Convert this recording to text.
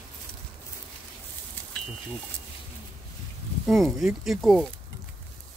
うん、一個。